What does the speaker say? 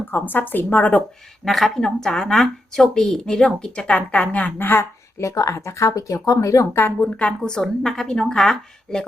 ของทรัพย์สินมรดกนะคะ พี่น้องจ๋านะโชคดีในเรื่องของกิจการการงานนะคะ และก็อาจจะเข้าไปเกี่ยวข้องในเรื่องของการบุญการกุศลนะคะ พี่น้องคะและ